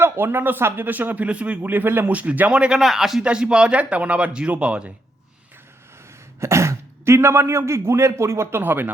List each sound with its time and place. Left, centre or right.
0.0 s speech: right
1.6 s speech: right
2.0 s speech: right
2.5 s speech: centre
2.8 s speech: centre
3.2 s speech: centre
6.4 s speech: right
8.6 s speech: right